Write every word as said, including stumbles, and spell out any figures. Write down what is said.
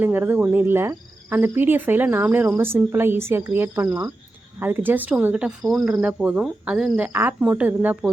ஒன்றும் இல்லை. அந்த பிடிஎஃப் ஃபைலை நாமளே ரொம்ப சிம்பிளாக ஈஸியாக க்ரியேட் பண்ணலாம். அதுக்கு ஜஸ்ட் உங்கள்கிட்ட ஃபோன் இருந்தால் போதும். அதுவும் இந்த ஆப் மட்டும் இருந்தால் போதும்.